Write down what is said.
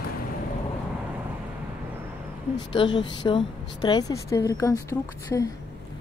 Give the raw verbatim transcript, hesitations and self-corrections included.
Здесь тоже все в строительстве, в реконструкции.